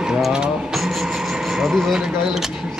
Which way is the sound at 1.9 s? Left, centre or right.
Centre.